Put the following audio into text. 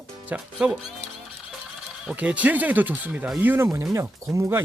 자, 서보. 오케이, 주행성이 더 좋습니다. 이유는 뭐냐면요, 고무가.